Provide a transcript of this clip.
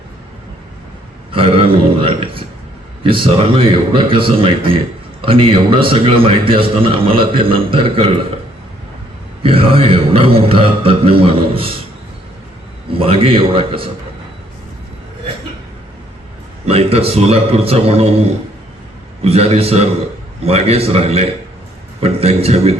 हैराण होऊन झाले की सरांना एवढं कसं माहिती आहे? आणि एवढं सगळं माहिती असताना आम्हाला ते नंतर कळलं की हा एवढा मोठा तज्ज्ञ माणूस मागे एवढा कसा पडला? नाहीतर सोलापूरचा म्हणून पुजारी सर मागेच राहिले, पण त्यांच्या.